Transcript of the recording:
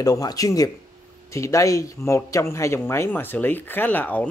Đồ họa chuyên nghiệp thì đây một trong hai dòng máy mà xử lý khá là ổn.